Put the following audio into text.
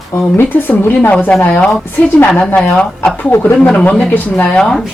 밑에서 물이 나오잖아요. 새진 않았나요? 아프고 그런 거는 못 느끼셨나요?